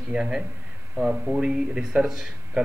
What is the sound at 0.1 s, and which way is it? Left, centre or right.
A man's voice, centre.